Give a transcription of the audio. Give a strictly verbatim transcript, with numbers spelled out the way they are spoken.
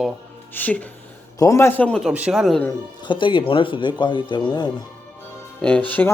시, 돈만 있으면 좀 시간을 헛되게 보낼 수도 있고 하기 때문에, 예, 시간.